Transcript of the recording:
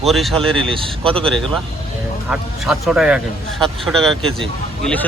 বরিশালের ইলিশ কত করে এগুলো? 700 টাকা কেজি। 700 টাকা কেজি। ইলিশের।